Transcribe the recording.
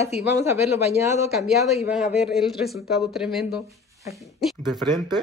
Así, vamos a verlo bañado, cambiado y van a ver el resultado tremendo aquí. De frente.